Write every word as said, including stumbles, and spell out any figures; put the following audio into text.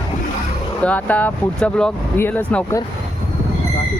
तर आता पुढचा ब्लॉग येईलच लवकर.